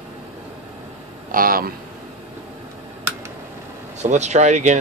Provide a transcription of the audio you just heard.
So let's try it again.